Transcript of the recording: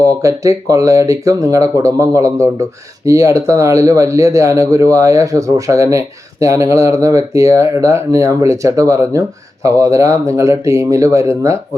Pocket കൊള്ളയടിക്കും, നിങ്ങളുടെ കുടുംബം കുളം തോണ്ടും. ഈ അടുത്ത നാളിൽ വലിയ ധ്യാനഗുരുവായ ശുശ്രൂഷകനെ, ധ്യാനങ്ങൾ നടന്ന വ്യക്തിയുടെ ഞാൻ വിളിച്ചിട്ട് പറഞ്ഞു, സഹോദര, നിങ്ങളുടെ ടീമിൽ വരുന്ന